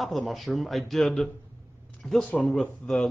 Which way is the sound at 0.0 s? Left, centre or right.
Centre.